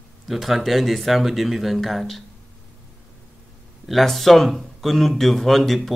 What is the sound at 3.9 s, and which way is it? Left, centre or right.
Speech, centre.